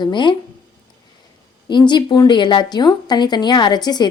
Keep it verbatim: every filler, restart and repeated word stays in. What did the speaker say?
இஞ்சி பூண்டு எல்லாத்தையும் தனித்தனியாக அரைச்சி சேர்த்து.